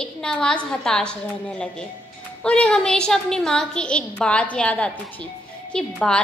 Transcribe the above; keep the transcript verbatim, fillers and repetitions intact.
नवाज हताश रहने लगे। उन्हें हमेशा अपनी माँ की एक बात याद आती थी कि बारह।